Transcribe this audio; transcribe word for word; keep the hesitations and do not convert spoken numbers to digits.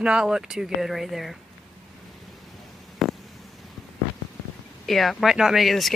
Not look too good right there. Yeah, might not make it this game.